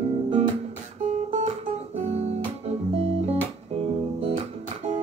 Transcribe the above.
(no speech)